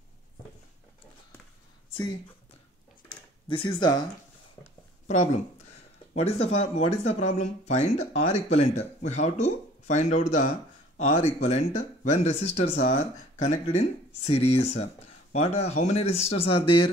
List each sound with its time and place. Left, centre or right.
3.4 s speech: left
5.0 s speech: left